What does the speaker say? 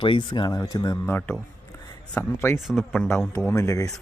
Sunrise കാണാൻ വെച്ച് നിന്നോട്ടോ. Sunrise ഒന്നും ഇപ്പം ഉണ്ടാവും തോന്നുന്നില്ല ഗൈസ്.